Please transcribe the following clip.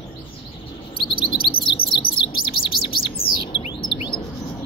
(no speech)